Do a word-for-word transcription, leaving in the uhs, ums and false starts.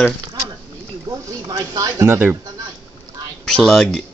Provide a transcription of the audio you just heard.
Promise me you won't leave my side the Another rest of the night. I plug.